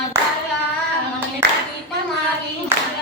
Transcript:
ગયા, મને લાગી તમારી.